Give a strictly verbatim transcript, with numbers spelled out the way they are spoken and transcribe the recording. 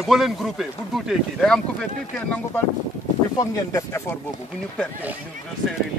Boo leen groupé, bu duutee kii day am couverture, kee nangu bal. Il faut ngeen def effort boobu. Bu ñu pertee, ñu resserrer.